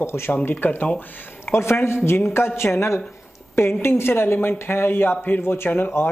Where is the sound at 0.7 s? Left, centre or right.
Left.